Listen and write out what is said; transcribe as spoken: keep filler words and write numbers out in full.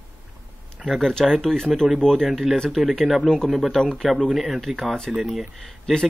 अगर चाहे तो इसमें थोड़ी बहुत एंट्री ले सकते हो, लेकिन आप लोगों को मैं बताऊंगा कि आप लोगों ने एंट्री कहाँ से लेनी है। जैसे।